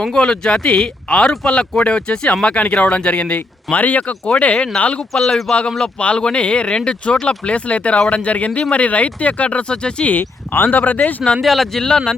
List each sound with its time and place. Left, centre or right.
0.0 s speech: centre
5.1 s speech: centre
6.0 s speech: centre
10.1 s speech: left
11.4 s speech: centre